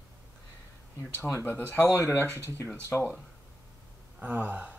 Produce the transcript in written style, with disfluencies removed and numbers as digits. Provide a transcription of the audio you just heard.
You're telling me about this. How long did it actually take you to install it?